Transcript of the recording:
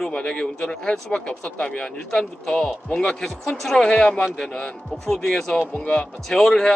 만약에 운전을 할 수밖에 없었다면 1단부터 뭔가 계속 컨트롤 해야만 되는, 오프로딩에서 뭔가 제어를 해야